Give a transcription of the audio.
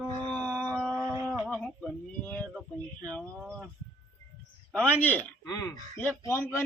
હવે શું કરીએ તો પૈસા કવાજી. એક કોમ.